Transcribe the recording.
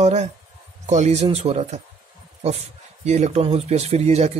हो रहा है, कॉलिजन्स हो रहा था ऑफ ये electron holes pairs, फिर ये जाके।